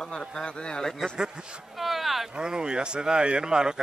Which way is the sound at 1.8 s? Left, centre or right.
Centre.